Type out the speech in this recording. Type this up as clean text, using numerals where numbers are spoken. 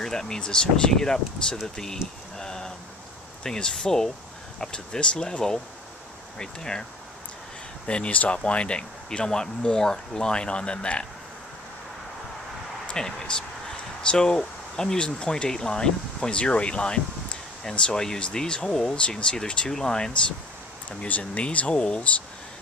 That means as soon as you get up so that the thing is full up to this level right there, then you stop winding. You don't want more line on than that. Anyways, so I'm using 0.8 line, 0.08 line, and so I use these holes. You can see there's two lines. I'm using these holes.